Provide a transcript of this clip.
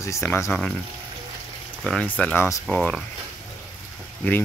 Sistemas fueron instalados por Green.